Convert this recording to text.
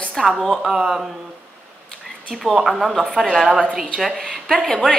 Stavo tipo andando a fare la lavatrice perché volevo.